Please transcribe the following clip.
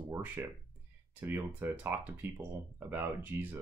Worship, to be able to talk to people about Jesus.